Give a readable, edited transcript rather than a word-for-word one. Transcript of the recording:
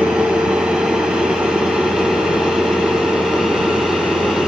(no speech)